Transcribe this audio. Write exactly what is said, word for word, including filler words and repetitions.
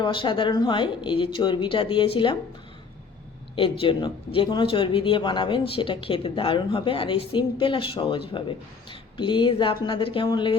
অসাধারণ হয়। এই যে চর্বিটা দিয়েছিলাম এর জন্য, যে কোনো চর্বি দিয়ে বানাবেন, সেটা খেতে দারুণ হবে। আর এই সিম্পল আর সহজভাবে। প্লিজ আপনাদের কেমন লেগে।